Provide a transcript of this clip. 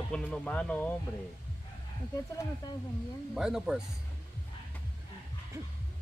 Poniendo mano, hombre. Es que solo me está defendiendo. Bueno, pues.